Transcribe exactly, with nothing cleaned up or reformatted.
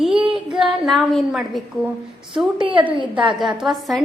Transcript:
ಈಗ ನಾವೇನು ಮಾಡಬೇಕು? ಸೂಟಿ ಅದು ಇದ್ದಾಗ ಅಥವಾ ಸಣ್ಣ.